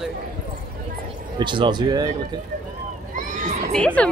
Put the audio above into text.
Beetje zoals u eigenlijk, hè? Deze.